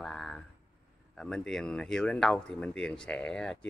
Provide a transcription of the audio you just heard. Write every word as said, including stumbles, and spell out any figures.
Là Minh Tuyền hiểu đến đâu thì Minh Tuyền sẽ chia.